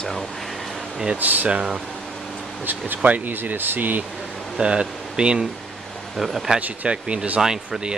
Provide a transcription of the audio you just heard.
So it's quite easy to see that being the ApacheTech being designed for the